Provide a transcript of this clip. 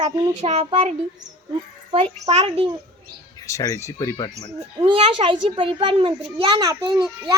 प्राथमिक शाळा पारडी पारडी. शाळेची परिपाठ मंत्री. मी या शाळेची परिपाठ मंत्री या नात्याने या.